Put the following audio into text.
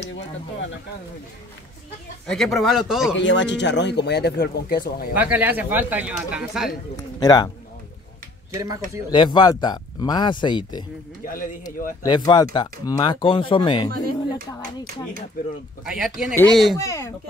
Hay que probarlo todo. Es que lleva chicharrón y como ya es de frijol con queso van a llevar. Vaca le hace falta, Jonathan, sal. Mira. ¿Quiere más cocido? Le falta más aceite. Ya le dije yo a esta. Le falta más consomé. Allá tiene. Y